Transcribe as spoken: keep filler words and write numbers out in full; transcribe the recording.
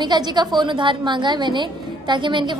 भूमिका जी का फ़ोन उधार मांगा है मैंने, ताकि मैं इनके।